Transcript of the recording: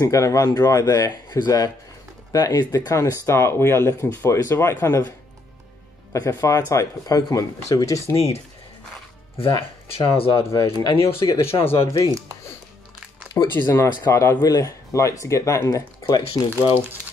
Isn't going to run dry there, because that is the kind of start we are looking for. It's the right kind of like a fire type Pokemon, so we just need that Charizard version. And you also get the Charizard V, which is a nice card. I'd really like to get that in the collection as well.